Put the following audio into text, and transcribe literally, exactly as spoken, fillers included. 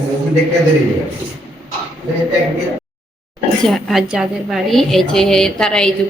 আর যাদের বাড়ি এই যে তারা এই।